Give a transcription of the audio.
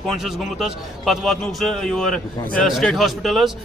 Conscious گوٚمُت حظ۔ پتہٕ واتنووُکھ سُہ یور سٹیٹ ہاسپِٹل حظ۔